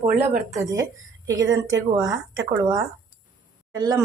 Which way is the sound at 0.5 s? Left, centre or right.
Centre.